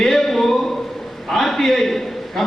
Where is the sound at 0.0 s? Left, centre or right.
Centre.